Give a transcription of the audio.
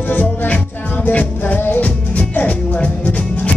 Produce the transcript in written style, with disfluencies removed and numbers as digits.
This whole damn town getting paid anyway.